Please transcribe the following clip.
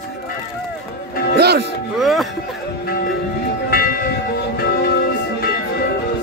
Дарш!